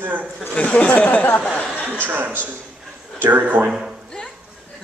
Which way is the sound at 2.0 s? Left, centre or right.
Right.